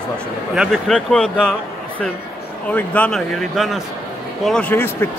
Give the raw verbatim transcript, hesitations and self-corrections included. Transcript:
Značajno. Ja bih rekao da se ovih dana ili danas polaže ispit.